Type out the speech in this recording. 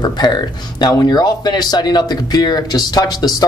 Prepared. Now when you're all finished setting up the computer, just touch the start